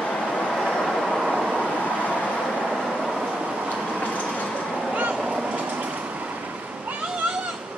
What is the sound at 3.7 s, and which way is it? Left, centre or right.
Train, left.